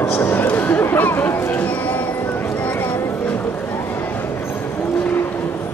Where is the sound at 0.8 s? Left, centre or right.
Left.